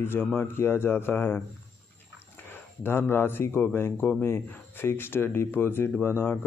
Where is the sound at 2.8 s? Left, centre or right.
Left.